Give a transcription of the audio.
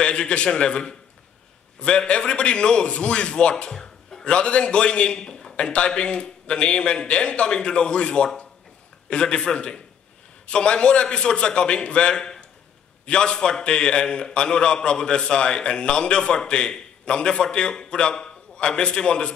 Education level, where everybody knows who is what, rather than going in and typing the name and then coming to know who is what, is a different thing. So my more episodes are coming where Yash Phadte and Anura Prabhudesai and Namdev Phadte. Namdev Phadte could have, I missed him on this.